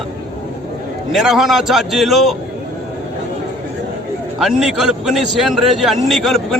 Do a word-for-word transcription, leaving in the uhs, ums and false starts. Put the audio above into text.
నిర్వహణ ఛార్జీలు అన్నీ కలుపుకుని, సీనరేజీ అన్నీ కలుపుకుని.